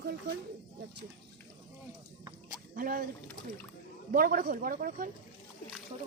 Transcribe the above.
খোল খোল, যাচ্ছি। ভালোভাবে খোল, বড় করে খোল, বড় করে খোল, ছোট।